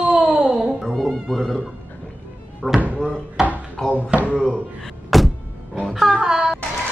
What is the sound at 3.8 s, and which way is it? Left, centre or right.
Speech, centre.